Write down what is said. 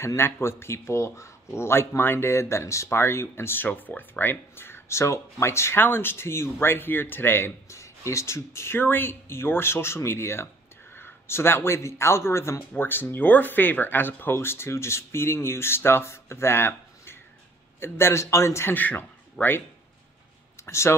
Connect with people like-minded that inspire you and so forth, right? So my challenge to you right here today is to curate your social media so that way the algorithm works in your favor as opposed to just feeding you stuff that is unintentional, right? So